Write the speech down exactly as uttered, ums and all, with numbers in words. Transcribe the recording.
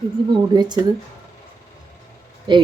ഇത് മൂടി വെച്ചത്.